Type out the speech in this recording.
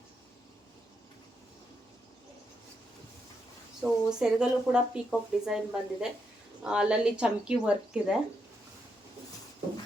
So ಸೆರಗಲ್ಲೂ ಕೂಡ peacock design ಬಂದಿದೆ. ಅಲ್ಲಲ್ಲಿ ಚಮ್ಕಿ ವರ್ಕ್ ಇದೆ.